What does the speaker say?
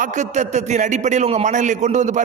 வாக்குத்தத்தத்தின் அடிப்படையில் உங்க மனநிலை கொண்டு வந்து.